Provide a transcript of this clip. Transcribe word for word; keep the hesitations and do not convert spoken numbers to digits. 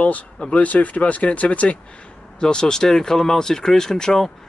And Bluetooth device connectivity. There's also steering column mounted cruise control.